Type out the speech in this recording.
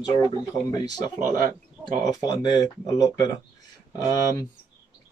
Oregon Combis, stuff like that. I find they're a lot better.